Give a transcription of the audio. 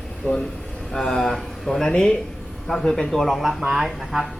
ส่วนอันนี้ก็คือเป็นตัวรองรับไม้นะครับ